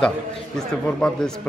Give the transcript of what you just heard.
Da, este vorba despre